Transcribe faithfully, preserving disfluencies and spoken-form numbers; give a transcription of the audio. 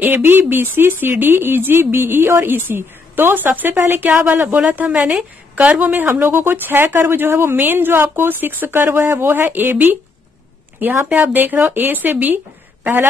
A B, B C, C D, E G, B E और ई सी। तो सबसे पहले क्या बोला था मैंने, कर्व में हम लोगों को छह कर्व जो है वो मेन जो आपको सिक्स कर्व है वो है ए बी। यहाँ पे आप देख रहे हो ए से बी पहला।